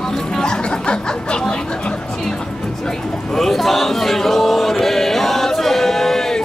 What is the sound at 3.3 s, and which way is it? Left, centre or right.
Speech, centre.